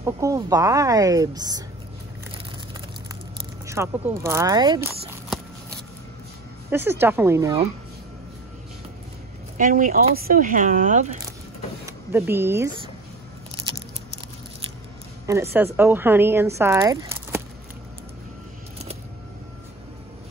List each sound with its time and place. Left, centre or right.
0.0 s speech: centre
3.3 s speech: centre
6.7 s speech: centre
9.6 s speech: right
11.8 s speech: centre
15.5 s speech: centre